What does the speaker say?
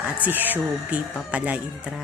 At si Shobi pa pala intra.